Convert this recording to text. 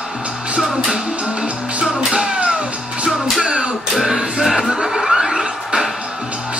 Shut 'em, shut 'em down, shut 'em down.